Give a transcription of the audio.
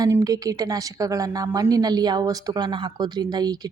ನಿಮಗೆ ಕೀಟನಾಶಕಗಳನ್ನು ಮಣ್ಣಿನಲ್ಲಿ ಯಾವ ವಸ್ತುಗಳನ್ನು ಹಾಕೋದ್ರಿಂದ ಈ.